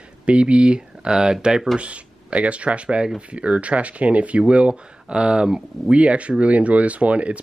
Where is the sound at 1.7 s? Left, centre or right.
Right.